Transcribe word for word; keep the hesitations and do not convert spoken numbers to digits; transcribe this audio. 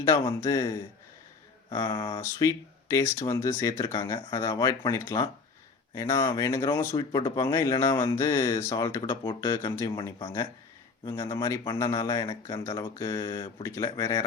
வந்து sweet taste வந்து சேர்த்துருக்காங்க. அதை அவாய்ட் பண்ணியிருக்கலாம். ஏன்னா வேணுங்கிறவங்க ஸ்வீட் போட்டுப்பாங்க, இல்லைனா வந்து சால்ட்டு கூட போட்டு கன்சியூம் பண்ணிப்பாங்க. இவங்க அந்த மாதிரி பண்ணனால எனக்கு அந்த அளவுக்கு பிடிக்கல. வேறு.